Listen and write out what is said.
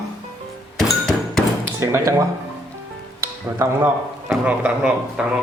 เสียงดังจังวะ เดี๋ยวตามข้างนอก ตามนอกตามนอกตามนอก